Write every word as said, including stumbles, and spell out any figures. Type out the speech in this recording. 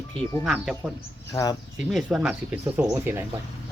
ที่ผู้งามจักคน ครับ สิมีส่วนมากสิเป็นโซโซ่จังซี่แหละเห็นบ่